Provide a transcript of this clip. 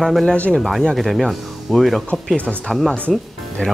Caramelizing을 많이 하게 되면 오히려 커피에 있어서 단맛은 내려갑니다.